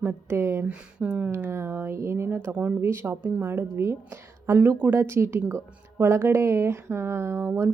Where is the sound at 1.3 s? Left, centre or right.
Right.